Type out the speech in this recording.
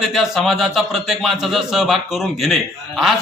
त्या समाजाचा प्रत्येक माणसाचा सहभाग करून घेणे. आज.